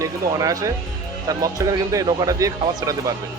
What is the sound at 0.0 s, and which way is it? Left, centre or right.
Speech, right.